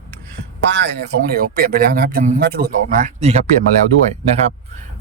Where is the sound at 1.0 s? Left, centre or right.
Right.